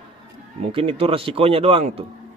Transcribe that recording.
Mungkin itu resikonya doang tuh.